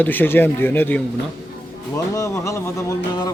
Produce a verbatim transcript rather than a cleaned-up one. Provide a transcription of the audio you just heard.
Düşeceğim diyor. Ne diyorsun buna? Vallahi bakalım, adam olmayanlara.